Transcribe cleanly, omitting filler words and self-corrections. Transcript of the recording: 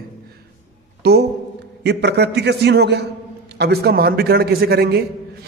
तो ये प्रकृति का सीन हो गया। अब इसका मानवीकरण कैसे करेंगे?